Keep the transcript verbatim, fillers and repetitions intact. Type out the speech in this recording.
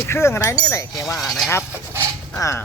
เครื่องอะไรนี่แหละแกว่านะครับ อ่า